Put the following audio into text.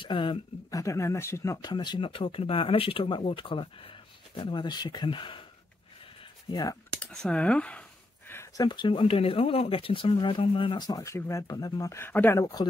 I don't know unless she's not talking about, I know she's talking about watercolour. I don't know whether she can. Yeah, so what I'm doing is, oh, I'm getting some red on there. That's not actually red, but never mind. I don't know what colour.